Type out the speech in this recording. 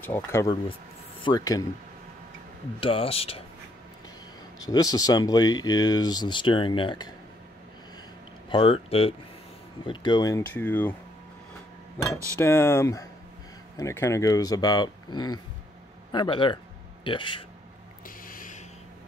It's all covered with frickin' dust. So this assembly is the steering neck part that would go into that stem, and it kind of goes about right about there ish.